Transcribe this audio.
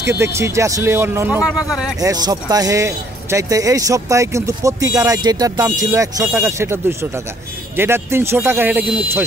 দেখছি যে আসলে অন্য অন্য সপ্তাহে চাইতে এই সপ্তাহে কিন্তু প্রতি গাড়ায় যেটার দাম ছিল 100 টাকা সেটা 200 টাকা, যেটা 300 টাকা সেটা কিন্তু 600।